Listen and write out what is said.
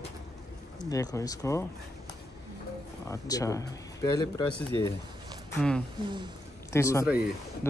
देखो इसको। अच्छा, पहले प्रोसेस ये है, दूसरा ये।